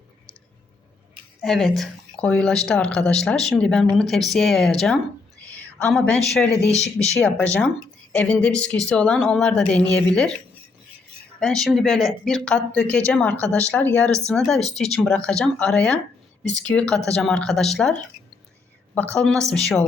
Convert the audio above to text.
Evet, koyulaştı arkadaşlar. Şimdi ben bunu tepsiye yayacağım. Ama ben şöyle değişik bir şey yapacağım. Evinde bisküvisi olan onlar da deneyebilir. Ben şimdi böyle bir kat dökeceğim arkadaşlar. Yarısını da üstü için bırakacağım. Araya bisküvi katacağım arkadaşlar. Bakalım nasıl bir şey oldu.